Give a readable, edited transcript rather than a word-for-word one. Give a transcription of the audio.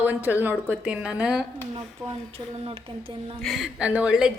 ಒಂದು ಚಲೋ ನೋಡ್ಕೋತೀನಿ ನಾನು. ನಮ್ಮಪ್ಪ ಒಂದು ಚಲೋ ನೋಡ್ಕೊಂತೀನಿ ನಾನು. ನಾನು ಒಳ್ಳೆ.